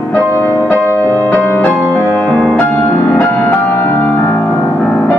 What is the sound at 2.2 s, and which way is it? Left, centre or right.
Music, centre.